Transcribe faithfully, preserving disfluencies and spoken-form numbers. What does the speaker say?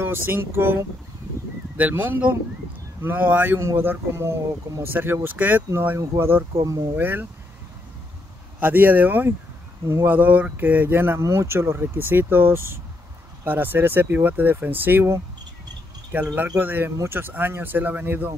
Cinco del mundo. No hay un jugador como, como Sergio Busquets, no hay un jugador como él a día de hoy. Un jugador que llena mucho los requisitos para hacer ese pivote defensivo, que a lo largo de muchos años él ha venido.